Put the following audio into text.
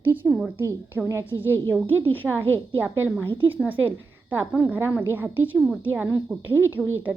हत्तीची मूर्ती ठेवण्याची जे योग्य दिशा आहे ती आपल्याला माहितीच नसेल तर आपण घरामध्ये हत्तीची मूर्ती आणून कुठेही ठेवली तर.